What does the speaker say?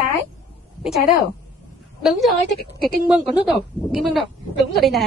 Bên trái đâu? Đúng rồi, thế cái kênh mương có nước đâu? Kênh mương đâu? Đúng rồi đây này.